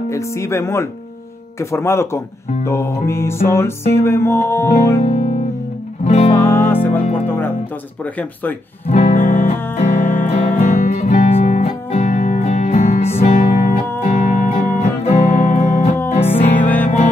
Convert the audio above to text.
El si bemol, que formado con do, mi, sol, si bemol, fa, se va al cuarto grado. Entonces, por ejemplo, estoy sol, do, si bemol.